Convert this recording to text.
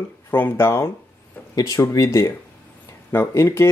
from down, it should be there. Now in case